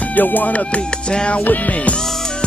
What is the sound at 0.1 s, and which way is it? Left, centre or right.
Music, left.